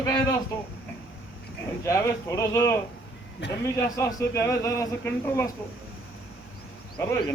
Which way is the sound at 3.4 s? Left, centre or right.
Left.